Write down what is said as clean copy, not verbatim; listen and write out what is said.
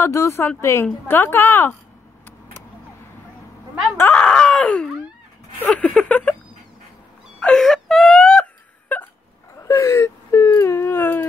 Do something. Coco! Remember. Ah!